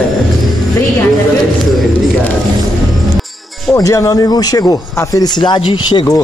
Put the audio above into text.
Obrigada. Deus abençoe. Obrigado. Bom dia, meu amigo. Chegou. A felicidade chegou.